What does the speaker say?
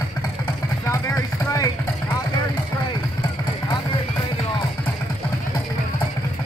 It's not very straight. Not very straight. Not very straight at all.